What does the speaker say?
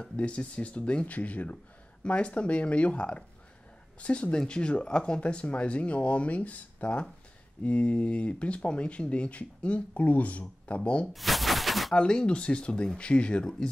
Desse cisto dentígero, mas também é meio raro. O cisto dentígero acontece mais em homens, tá? E principalmente em dente incluso, tá bom? Além do cisto dentígero,